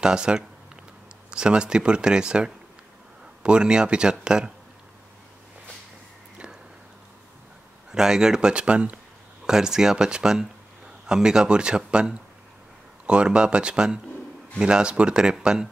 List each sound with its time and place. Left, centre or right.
0.0 s speech: centre
7.9 s speech: centre
9.5 s speech: centre